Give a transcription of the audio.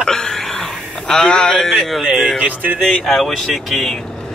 You remember yesterday I was checking.